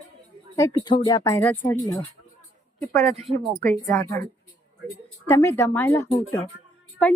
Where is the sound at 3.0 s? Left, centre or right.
Right.